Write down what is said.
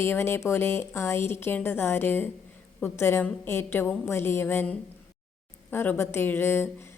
ചെറിയവനെ പോലെ ആയിരിക്കേണ്ടതാര്? ഉത്തരം: ഏറ്റവും വലിയവൻ. 67.